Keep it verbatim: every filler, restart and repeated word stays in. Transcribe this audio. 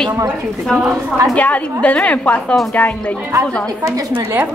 Vraiment cute, ok? Ah, regarde, il vous donne un poisson, gang, là. Il est trop gentil. À toutes les fois que je me lève,